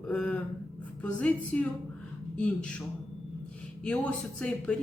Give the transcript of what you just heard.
в позицію іншого. І ось у цей період.